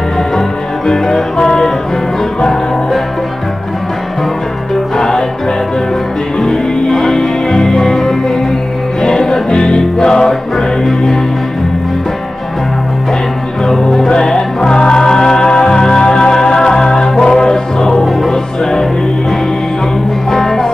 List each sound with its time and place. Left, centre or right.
0.8 s music: centre
4.9 s music: centre
6.9 s music: centre
14.0 s music: centre
20.2 s music: centre